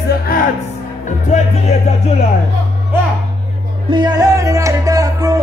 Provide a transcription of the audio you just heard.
The ads, the 28th of July. Ah. Me alone in the dark room.